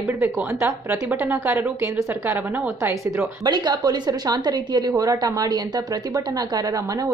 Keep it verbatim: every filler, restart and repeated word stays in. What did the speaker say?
ಬಿಡಬೇಕು ಅಂತ ಪ್ರತಿಭಟನಾಕಾರರು ಕೇಂದ್ರ ಸರ್ಕಾರವನ್ನ ಒತ್ತಾಯಿಸಿದ್ರು. ಬಳಿಕ ಪೊಲೀಸರು ಶಾಂತ ರೀತಿಯಲ್ಲಿ ಹೋರಾಟ ಮಾಡಿ ಅಂತ ಪ್ರತಿಭಟನಾಕಾರರ ಮನವೊಲಿಸಿ.